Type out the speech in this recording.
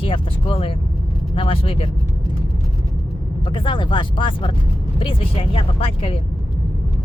Автошколи на ваш вибір. Показали ваш паспорт, прізвище, ім'я по батькові.